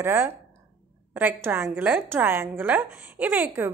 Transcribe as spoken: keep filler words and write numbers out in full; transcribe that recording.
റെക്ടാങ്കിള്, triangle ഇവയൊക്കെ.